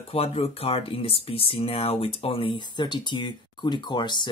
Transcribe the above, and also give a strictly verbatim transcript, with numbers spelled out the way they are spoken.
Quadro card in this P C now with only thirty-two CUDA cores.